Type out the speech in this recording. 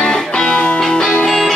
(no speech)